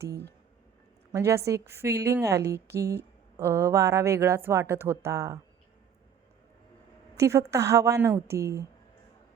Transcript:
ती. म्हणजे अशी एक फिलिंग आली की वारा वेगळाच वाटत होता. ती फक्त हवा नव्हती.